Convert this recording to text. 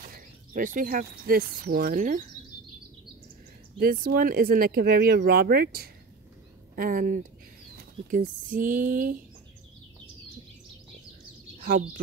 First we have this one. This one is an Echeveria Robert, and you can see how